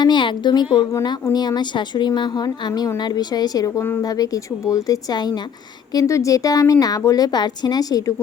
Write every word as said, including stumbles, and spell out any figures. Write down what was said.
আমি একদমই করব না। উনি আমার শাশুড়ি মা হন, আমি ওনার বিষয়ে সেরকমভাবে কিছু বলতে চাই না, কিন্তু যেটা আমি না বলে পারছি না সেইটুকু।